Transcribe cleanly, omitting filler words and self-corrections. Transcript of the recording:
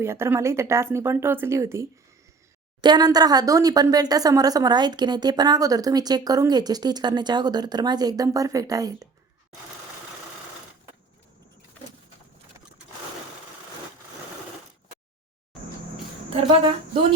तर मला इथे टाचणी पण टोचली होती. त्यानंतर हा दोन्ही पण बेल्ट समोरासमोर आहेत की नाही ते पण अगोदर तुम्ही चेक करून घ्यायचे स्टिच करण्याच्या अगोदर. तर माझे एकदम परफेक्ट आहेत. तर बघा दोन्ही.